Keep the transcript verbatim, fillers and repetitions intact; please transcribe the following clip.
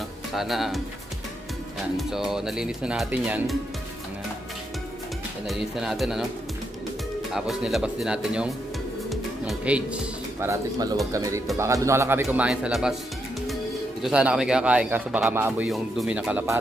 Sana. Yan. So, nalinis na natin yan. Ayan. So, nalinis na natin, ano. Tapos nilabas din natin yung yung cage para at least maluwag kami rito. Baka doon na lang kami kumain sa labas. Dito sana kami kakain kaso baka maamoy yung dumi ng kalapati.